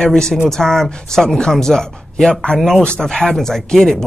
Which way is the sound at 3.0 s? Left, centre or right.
Centre.